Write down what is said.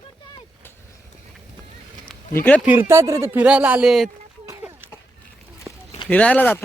इकडे फिरतायत रे ते, फिरायला आलेत, फिरायला जात.